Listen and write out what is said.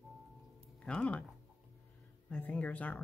Come on. My fingers aren't